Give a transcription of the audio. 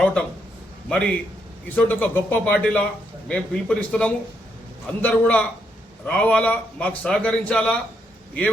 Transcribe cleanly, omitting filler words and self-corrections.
రావటం మరి ఇటువంటి ఒక గొప్ప పార్టీలా మేము పిలుపునిస్తున్నాము. అందరూ కూడా రావాలా, మాకు సహకరించాలా. ఏ.